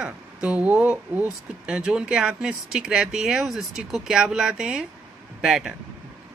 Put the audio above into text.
तो वो जो उनके हाथ में स्टिक रहती है, उस स्टिक को क्या बुलाते हैं? बैटन।